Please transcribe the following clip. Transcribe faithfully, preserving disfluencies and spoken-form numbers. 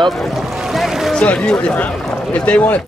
So if you if, if they want to.